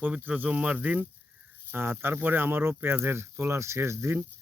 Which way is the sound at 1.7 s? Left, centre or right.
Right.